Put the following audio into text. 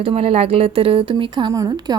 तुम्हाला लागलं तर तुम्ही खा म्हणून किंवा.